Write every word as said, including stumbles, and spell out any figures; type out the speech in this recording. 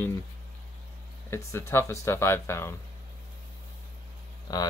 It's the toughest stuff I've found. Uh,